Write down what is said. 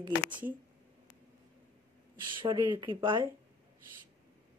গেছি। ঈশ্বরের কৃপায়।